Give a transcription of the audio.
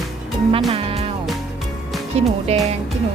เป็นมะนาว ขี้หนูแดงขี้หนู